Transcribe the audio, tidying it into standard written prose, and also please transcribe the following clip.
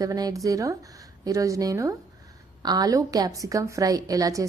780. ఈరోజు నేను ఆలు క్యాప్సికమ్ ఫ్రై ఎలా